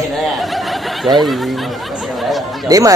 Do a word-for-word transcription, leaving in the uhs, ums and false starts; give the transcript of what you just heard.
Chơi. Điểm.